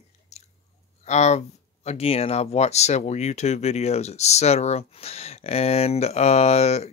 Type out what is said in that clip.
I've watched several YouTube videos, etc. And